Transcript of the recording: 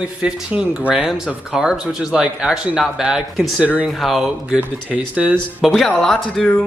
15 grams of carbs, which is like actually not bad considering how good the taste is. But we got a lot to do.